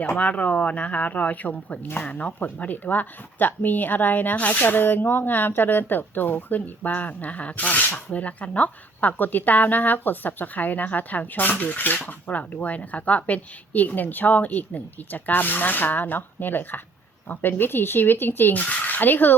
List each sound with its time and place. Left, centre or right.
0.2 s speech: left